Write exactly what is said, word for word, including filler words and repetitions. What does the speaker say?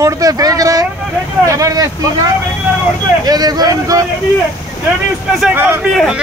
Road पे फेंक रहे हैं जबरदस्ती का। ये देखो इनको, ये भी है, ये भी उसमें से एक आदमी है।